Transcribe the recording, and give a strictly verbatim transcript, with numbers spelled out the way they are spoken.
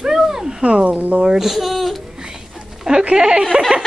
Oh, Lord. Okay.